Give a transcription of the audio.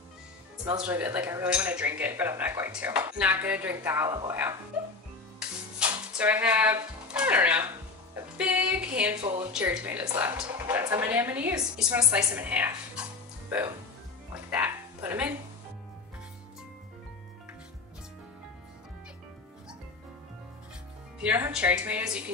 It smells really good. Like, I really want to drink it, but I'm not going to. I'm not going to drink the olive oil. So I have, I don't know, a big handful of cherry tomatoes left. That's how many I'm going to use. You just want to slice them in half. Boom, like that. Put them in. If you don't have cherry tomatoes, you can